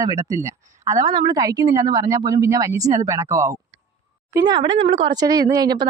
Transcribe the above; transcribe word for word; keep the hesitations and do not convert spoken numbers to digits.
വിടത്തില്ല. അഥവാ നമ്മൾ കഴിക്കുന്നില്ല എന്ന് പറഞ്ഞാൽ പോലും പിന്നെ വല്യച്ഛൻ അത് പിണക്കമാവും. പിന്നെ അവിടെ നമ്മൾ കുറച്ചേരം ഇരുന്ന് കഴിഞ്ഞപ്പോൾ.